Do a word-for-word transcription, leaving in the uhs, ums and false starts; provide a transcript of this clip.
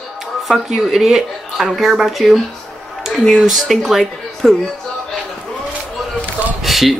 Fuck you, idiot. I don't care about you. You stink like poo. She.